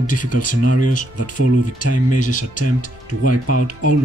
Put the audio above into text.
Difficult scenarios that follow the Timemaze's attempt to wipe out all